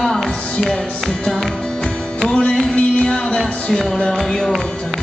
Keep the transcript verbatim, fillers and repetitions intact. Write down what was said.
Le ciel s'éteint pour les milliardaires sur leur yacht.